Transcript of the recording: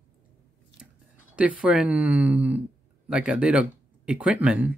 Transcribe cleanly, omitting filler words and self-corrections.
Different, like a little equipment.